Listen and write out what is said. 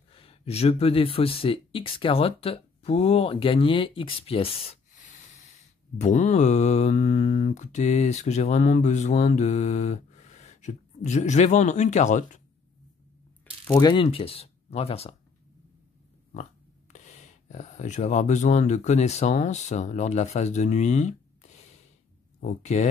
Je peux défausser X carottes pour gagner X pièces. Bon, écoutez, est-ce que j'ai vraiment besoin de... Je vais vendre une carotte pour gagner une pièce. On va faire ça. Voilà. Je vais avoir besoin de connaissances lors de la phase de nuit. Ok.